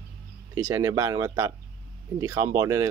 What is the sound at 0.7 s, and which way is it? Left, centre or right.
Speech, centre.